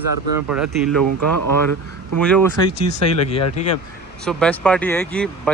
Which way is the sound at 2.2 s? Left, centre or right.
Centre.